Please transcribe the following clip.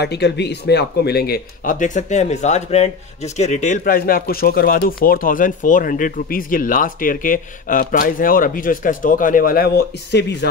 Article भी इसमें आपको मिलेंगे। आप देख सकते हैं मिजाज ब्रांड, जिसके रिटेल प्राइस में आपको शो करवा दूं 4400 रुपीज़, ये लास्ट ईयर के प्राइस है और अभी जो इसका स्टॉक आने वाला है वो इससे भी ज़्यादा।